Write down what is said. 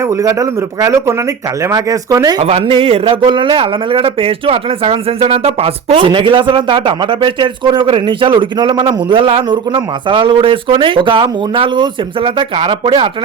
ఉల్లిగడ్డలు, మిరపకాయలు, కొన్ని కల్లెమాకేసుకొని అవన్నీ ఎర్ర గోళ్ళనే అల్లం ఎల్లిగడ్డ పేస్ట్, అట్లనే సగం సెన్సడంతా పసుపు, చిన్న గిలాసులంతా టమాటా పేస్ట్ వేసుకొని ఒక 2 నిమిషాలు ఉడికిన వాళ్ళు మనం ముందుగా నూరుకున్న మసాలాలు కూడా వేసుకొని ఒక 3-4 చెంచాలంతా కారపొడి, అట్లనే.